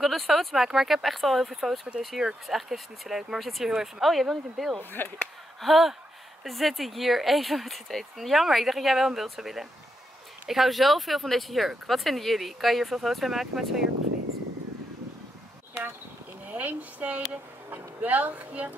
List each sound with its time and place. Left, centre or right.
0.0 s speech: centre
5.0 s speech: left
5.6 s speech: centre
16.4 s speech: right